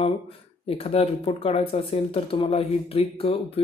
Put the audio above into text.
एखादा रिपोर्ट काढायचा असेल तर तुम्हाला ही ट्रिक उपयोग.